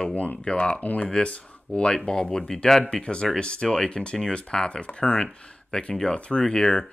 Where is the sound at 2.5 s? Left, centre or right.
Centre.